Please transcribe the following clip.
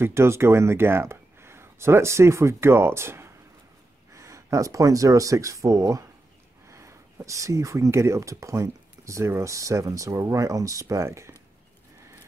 It does go in the gap. So let's see if we've got, that's 0.064. Let's see if we can get it up to 0.07, so we're right on spec.